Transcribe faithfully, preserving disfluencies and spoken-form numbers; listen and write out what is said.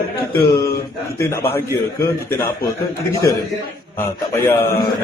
Kita kita nak bahagia ke, kita nak apa ke, kita kita je. Ha, tak payah.